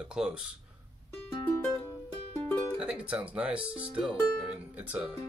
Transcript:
Close. I think it sounds nice still. I mean, it's a